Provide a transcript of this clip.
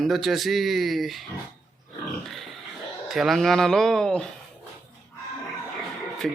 వచ్చేసి తెలంగాణలో.